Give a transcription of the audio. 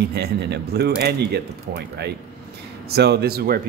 N and a blue, and you get the point, right? So this is where